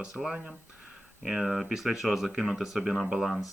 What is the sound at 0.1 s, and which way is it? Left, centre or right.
Speech, centre.